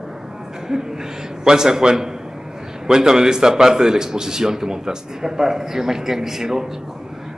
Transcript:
Juan San Juan, cuéntame de esta parte de la exposición que montaste. Esta parte se llama el tianguis erótico.